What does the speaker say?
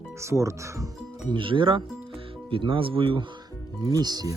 Сорт інжира під назвою Місія.